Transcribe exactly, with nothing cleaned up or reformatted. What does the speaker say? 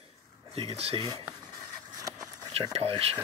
You can see, which I probably should.